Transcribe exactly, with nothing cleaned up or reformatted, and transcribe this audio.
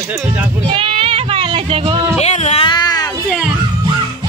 এ Ram.